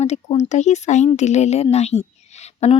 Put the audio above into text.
कोणतंही साईन दिलेलं नाही, म्हणून.